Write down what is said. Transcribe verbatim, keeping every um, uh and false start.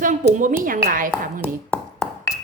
เครื่องปรุงบ่มีหยังหลายค่ะมื้อนี้